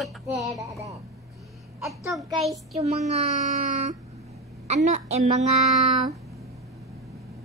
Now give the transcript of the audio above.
Ito guys, yung mga ano eh, mga.